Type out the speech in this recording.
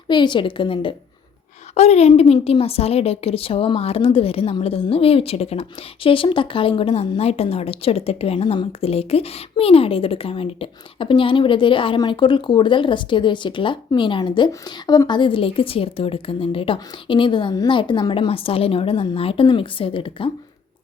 വേവിച്ചെടുക്കുന്നുണ്ട്. ഒരു 2 മിനിറ്റ് ഈ മസാലയുടെയൊക്കെ ഒരു ചുവ മാറുന്നത് വരെ നമ്മളിതൊന്ന് വേവിച്ചെടുക്കണം. ശേഷം തക്കാളിയും കൂടെ നന്നായിട്ടൊന്ന് ഉടച്ചെടുത്തിട്ട് വേണം നമുക്കിതിലേക്ക് മീൻ ആഡ് ചെയ്തെടുക്കാൻ വേണ്ടിയിട്ട്. അപ്പം ഞാനിവിടെ ഒരു അരമണിക്കൂറിൽ കൂടുതൽ റെസ്റ്റ് ചെയ്ത് വെച്ചിട്ടുള്ള മീനാണിത്. അപ്പം അത് ഇതിലേക്ക് ചേർത്ത് കൊടുക്കുന്നുണ്ട് കേട്ടോ. ഇനി ഇത് നന്നായിട്ട് നമ്മുടെ മസാലേനോട് നന്നായിട്ടൊന്ന് മിക്സ് ചെയ്തെടുക്കാം.